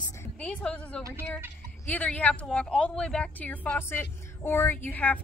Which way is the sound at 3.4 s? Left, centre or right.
Left.